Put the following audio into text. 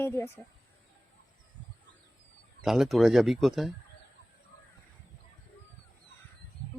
দিয়েছে। তাহলে তোরা যাবি কোথায়?